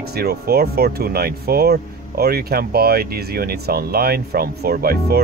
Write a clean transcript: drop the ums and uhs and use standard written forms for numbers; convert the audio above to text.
604-4294, or you can buy these units online from 4x4.